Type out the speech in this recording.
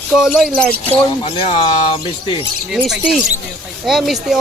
Color, large form. Ano yan, Misty. Misty. Eh, Misty.